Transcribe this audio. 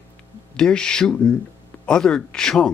They're shooting other chunks.